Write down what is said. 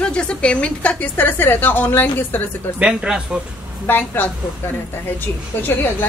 जैसे पेमेंट का किस तरह से रहता है, ऑनलाइन किस तरह से कर सकते हैं? Bank transport. Bank transport का रहता है जी। तो चलिए अगला।